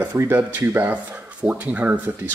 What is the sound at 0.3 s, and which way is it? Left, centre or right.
Speech, right.